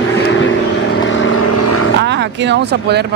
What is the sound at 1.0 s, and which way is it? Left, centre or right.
Vehicle, left.